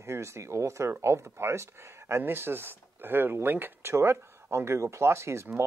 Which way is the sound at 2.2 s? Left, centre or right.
Right.